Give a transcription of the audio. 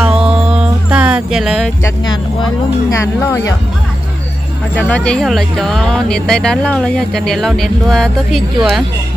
Ta chỉ là chặt ngàn qua luôn ngàn lo vậy mà cho nó chỉ là cho nè tay đá lâu là cho nè lâu nè lúa tôi phi chùa.